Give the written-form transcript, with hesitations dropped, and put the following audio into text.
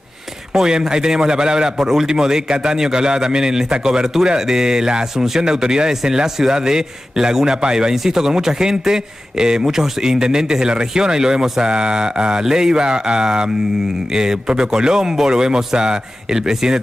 Muy bien, ahí teníamos la palabra por último de Cataño, que hablaba también en esta cobertura de la asunción de autoridades en la ciudad de Laguna Paiva. Insisto, con mucha gente, muchos intendentes de la región, ahí lo vemos a Leiva, a propio Colombo, lo vemos a el presidente.